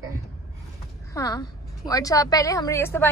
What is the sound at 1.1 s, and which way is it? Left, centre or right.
Speech, centre.